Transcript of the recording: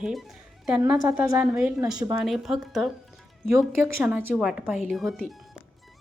त्यांनाच आता जाणवेल, नशिबाने फक्त योग्य क्षणाची वाट पाहिली होती.